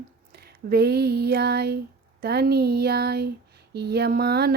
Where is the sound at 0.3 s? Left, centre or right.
Right.